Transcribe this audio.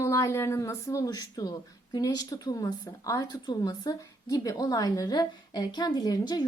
Olaylarının nasıl oluştuğu, güneş tutulması, ay tutulması gibi olayları kendilerince